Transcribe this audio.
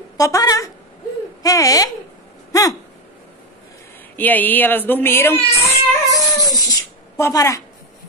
Pode parar. É. Hum. E aí elas dormiram. Pode parar.